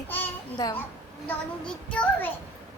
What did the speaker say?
দাও। দন দিতে হবে।